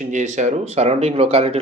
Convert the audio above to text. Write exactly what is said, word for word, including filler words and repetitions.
చేశారు. Surrounding locality.